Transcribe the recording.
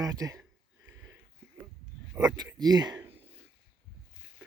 От тоді.